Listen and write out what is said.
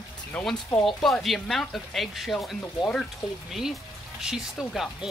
It's no one's fault, but the amount of eggshell in the water told me she's still got more.